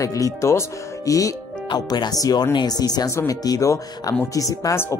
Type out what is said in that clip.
Arreglitos y a operaciones y se han sometido a muchísimas